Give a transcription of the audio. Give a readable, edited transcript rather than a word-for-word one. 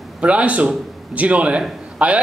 प्रांशु, जिन्होंने